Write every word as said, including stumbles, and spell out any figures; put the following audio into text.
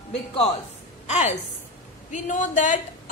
Because as we know that.